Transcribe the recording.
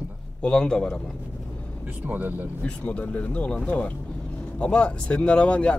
Olanı da var ama. Üst modellerinde. Üst modellerinde olan da var. Ama senin araban ya.